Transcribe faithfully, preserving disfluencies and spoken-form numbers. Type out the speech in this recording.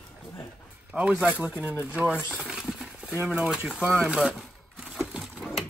I always like looking in the drawers. You never know what you find, but.